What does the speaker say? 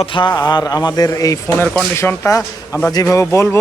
কথা আর আমাদের এই ফোনের কন্ডিশনটা আমরা যেভাবে বলবো।